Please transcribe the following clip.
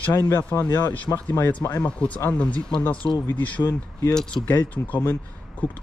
Scheinwerfern, ja, ich mach die mal jetzt mal einmal kurz an, dann sieht man das so, wie die schön hier zur Geltung kommen. Guckt.